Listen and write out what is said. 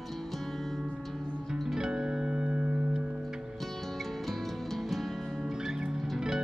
(no speech)